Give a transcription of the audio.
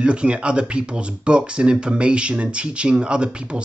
Looking at other people's books and information and teaching other people's